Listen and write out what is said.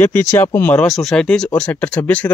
ये पीछे आपको मरवा सोसाइटीज और सेक्टर 26 की।